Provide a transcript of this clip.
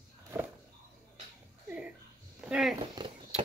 Alright.